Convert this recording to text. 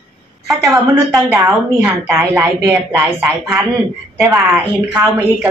เขาจะว่ามนุษย์ต่างดาวมีร่างกายหลายแบบหลายสายพันธุ์ แต่ว่าเห็นข่าวมาอีกก็